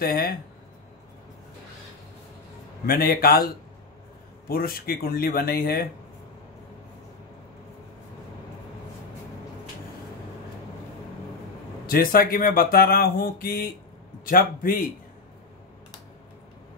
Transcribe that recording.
हैं। मैंने ये काल पुरुष की कुंडली बनाई है। जैसा कि मैं बता रहा हूं कि जब भी